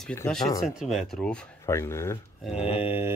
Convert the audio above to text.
15 centymetrów. Fajny.